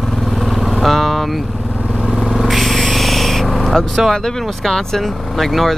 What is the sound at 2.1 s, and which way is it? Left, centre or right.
Vehicle, right.